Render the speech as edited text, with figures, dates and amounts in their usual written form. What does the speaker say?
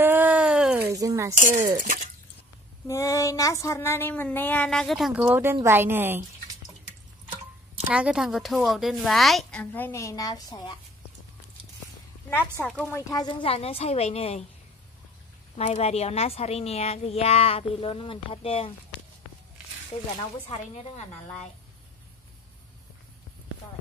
जोंनासो नै ना सारनानै मोननाया ना गोथांखौ दोनबाय, नै ना गोथांखौ थौआव दोनबाय। ओमफ्राय नै ना फिसाया, ना फिसाखौ मैथाजों जानो सायबाय। नै माइबारियाव ना सारहैनाया गैया, बेल'नो मोनथारदों। गोजानावबो सारहैनो रोङा नालाय।